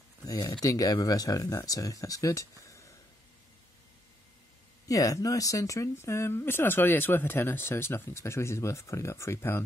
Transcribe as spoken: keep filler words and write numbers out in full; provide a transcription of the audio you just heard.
Yeah, I didn't get a reverse holo in that, so that's good. Yeah, nice centering. Um, it's a nice card. Yeah, it's worth a tenner, so it's nothing special. This is worth probably about three pounds.